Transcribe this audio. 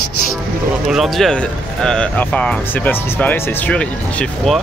Aujourd'hui, enfin, c'est pas ce qui se paraît, c'est sûr, il fait froid.